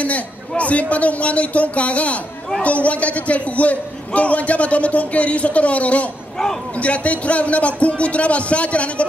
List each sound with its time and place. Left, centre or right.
0.0 s a man's voice: left